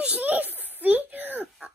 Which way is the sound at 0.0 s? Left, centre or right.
Right.